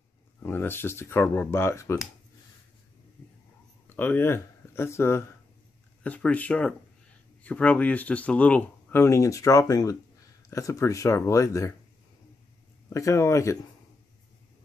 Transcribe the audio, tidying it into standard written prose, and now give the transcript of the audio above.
I mean, that's just a cardboard box, but oh yeah, that's pretty sharp. You could probably use just a little honing and stropping, but that's a pretty sharp blade there. I kind of like it.